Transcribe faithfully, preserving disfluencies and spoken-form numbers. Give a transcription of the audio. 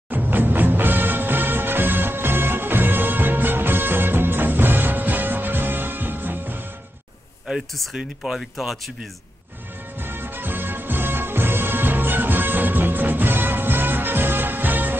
Allez, tous réunis pour la victoire à Tubize.